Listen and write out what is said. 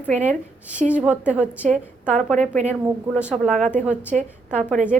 পেনের শীষ ভরতে হচ্ছে, তারপরে পেনের মুখগুলো সব লাগাতে হচ্ছে, তারপরে যে।